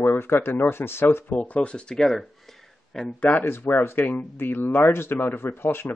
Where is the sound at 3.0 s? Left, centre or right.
Left.